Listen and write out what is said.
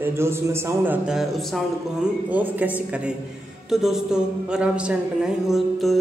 जो उसमें साउंड आता है उस साउंड को हम ऑफ कैसे करें। तो दोस्तों, अगर आप इस चैनल पर नए हो तो।